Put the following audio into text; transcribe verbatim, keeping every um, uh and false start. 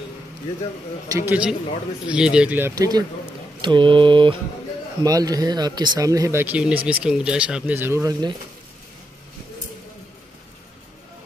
ठीक है जी, ये देख लें आप, ठीक है। तो माल जो है आपके सामने है, बाकी उन्नीस बीस की गुंजाइश आपने ज़रूर रखना है।